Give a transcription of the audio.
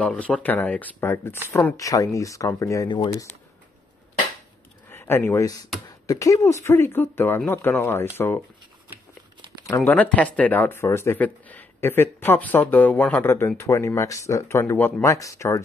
What can I expect? It's from Chinese company anyways. Anyways, the cable's pretty good though, I'm not gonna lie. So I'm gonna test it out first. If it pops out the 120 max, 20 watt max charge.